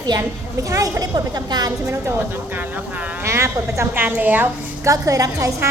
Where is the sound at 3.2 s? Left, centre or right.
Right.